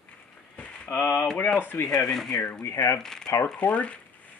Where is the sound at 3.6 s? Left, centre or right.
Centre.